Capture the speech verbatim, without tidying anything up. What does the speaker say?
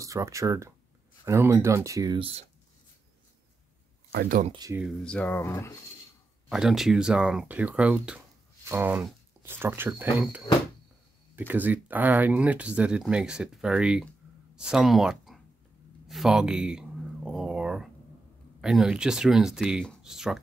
Structured. I normally don't use I don't use um I don't use um clear coat on structured paint because it I noticed that it makes it very somewhat foggy, or I know it just ruins the structure.